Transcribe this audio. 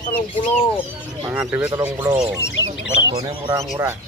30. Mangan dhewe 30. Regane murah-murah.